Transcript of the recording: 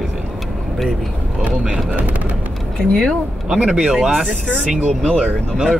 Baby. Little Amanda. Can you? I'm going to be the last single Miller in the Miller